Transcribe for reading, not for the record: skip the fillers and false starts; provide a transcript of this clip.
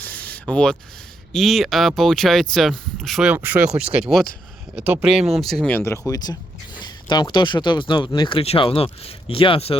Вот. І получается, що я хочу сказати, вот, то преміум сегмент рахується. Там хто що то знов не кричав, но я все.